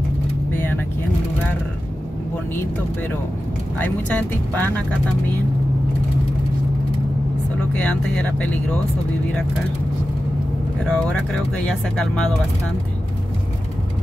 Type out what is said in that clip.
Vean, aquí es un lugar bonito, pero hay mucha gente hispana acá también. Solo que antes era peligroso vivir acá. Pero ahora creo que ya se ha calmado bastante.